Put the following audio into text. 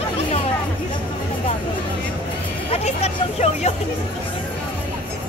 At least tatlong show yun.